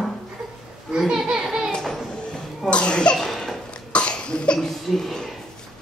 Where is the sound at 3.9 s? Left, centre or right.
Left.